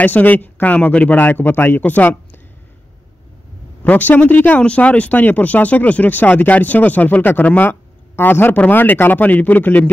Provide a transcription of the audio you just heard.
सँगै काम अगाडि बढाएको बताइएको छ। रक्षा मन्त्रीका अनुसार स्थानीय प्रशासक र सुरक्षा अधिकारीसँग छलफलका क्रममा आधार प्रमाणले कालापानी लिपुलेख।